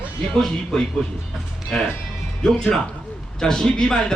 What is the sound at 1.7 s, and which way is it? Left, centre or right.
A man's voice, centre.